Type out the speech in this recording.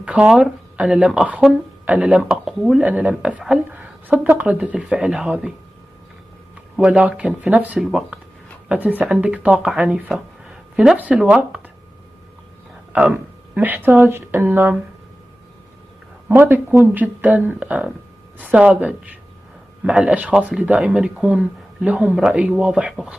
إنكار، أنا لم أخن، أنا لم أقول، أنا لم أفعل. صدق ردة الفعل هذه، ولكن في نفس الوقت لا تنسى عندك طاقة عنيفة. في نفس الوقت محتاج أن ما تكون جدا ساذج مع الأشخاص اللي دائما يكون لهم رأي واضح.